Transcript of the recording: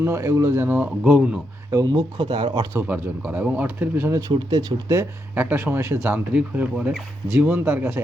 এগুলো যেন গৌণ এবং মুখ্য তার অর্থ উপার্জন করা, এবং অর্থের পিছনে ছুটতে ছুটতে একটা সময় সে যান্ত্রিক হয়ে পড়ে, জীবন তার কাছে।